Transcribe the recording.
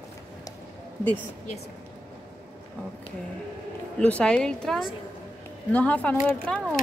This? Yes. Okay. Lusail tram? No have another tram?